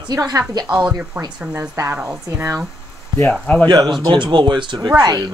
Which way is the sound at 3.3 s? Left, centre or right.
Centre.